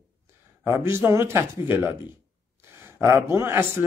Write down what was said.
Biz də onu tətbiq elədik. Bunu əslində